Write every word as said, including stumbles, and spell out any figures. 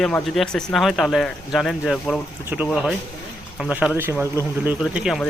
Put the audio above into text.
মাছ যদি এক সাইজ না হয়, তাহলে জানেন যে পরবর্তীতে ছোটো বড় হয়। আমরা সারা দেশে মাছগুলো হোম ডেলিভারি করে থাকি। আমাদের।